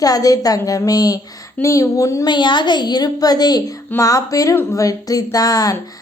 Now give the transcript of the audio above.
தங்கமே. நீ உண்மையாக இருப்பதே மாபெரும் வெற்றிதான்.